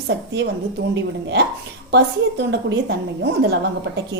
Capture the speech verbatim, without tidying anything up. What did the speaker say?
சக்தியை வந்து தூண்டி விடுங்க. பசியை தூண்டக்கூடிய தன்மையும் இந்த லவங்கப்பட்டைக்கு.